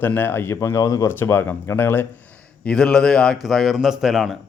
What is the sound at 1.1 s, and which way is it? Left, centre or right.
Speech, left.